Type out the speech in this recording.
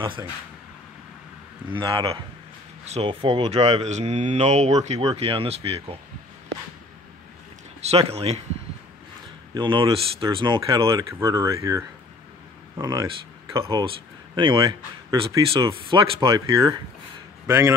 Nothing. Nada. So four-wheel drive is no worky worky on this vehicle. Secondly, you'll notice there's no catalytic converter right here. Oh, nice. Cut hose. Anyway, there's a piece of flex pipe here banging.